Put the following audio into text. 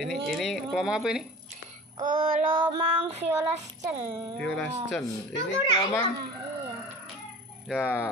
Ini kelomang apa ini? Kelomang Violescent. Violescent. Ini kelomang? Iya. Ya.